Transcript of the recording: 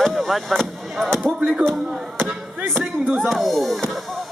Publikum, sing, du Sau!